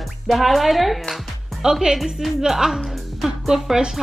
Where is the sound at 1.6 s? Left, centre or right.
Centre.